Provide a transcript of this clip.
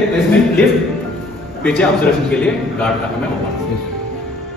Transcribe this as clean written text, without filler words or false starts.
Basement lift पीछे observation के लिए गार्ड का हमें ओपन।